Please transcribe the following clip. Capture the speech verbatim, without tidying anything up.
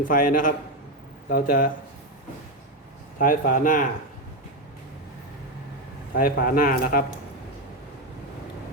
ไฟนะครับ เราจะ ใช้ฝาหน้า ใช้ฝาหน้านะครับ